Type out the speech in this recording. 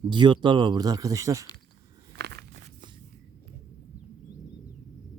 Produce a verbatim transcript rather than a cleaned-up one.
Diyotlar var burada arkadaşlar.